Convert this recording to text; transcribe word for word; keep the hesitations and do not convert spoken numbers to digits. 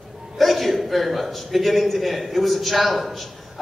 Thank you very much, beginning to end. It was a challenge.